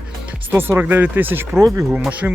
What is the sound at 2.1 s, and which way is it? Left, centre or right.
Speech, right.